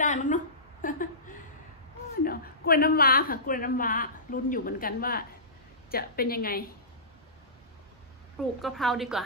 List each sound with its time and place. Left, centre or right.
0.0 s a sound: left
2.2 s a woman's voice: left
8.5 s a woman's voice: centre